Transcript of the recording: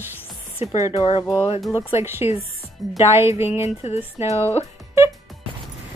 Super adorable. It looks like she's diving into the snow.